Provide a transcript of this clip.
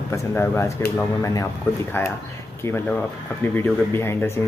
पसंद आया होगा। आज के व्लॉग में मैंने आपको दिखाया कि मतलब अपनी वीडियो के behind the scene.